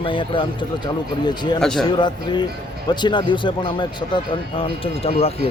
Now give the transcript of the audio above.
અહીંયા અન્નક્ષેત્ર ચાલુ કરીએ છીએ અને શિવરાત્રિ પછીના દિવસે પણ અમે સતત અન્નક્ષેત્ર ચાલુ રાખીએ.